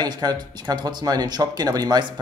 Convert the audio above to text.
Ich kann trotzdem mal in den Shop gehen, aber die meisten